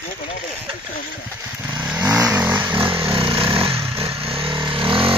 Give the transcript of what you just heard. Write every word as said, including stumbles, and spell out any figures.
Bon, maintenant, on va le couper sur un moment.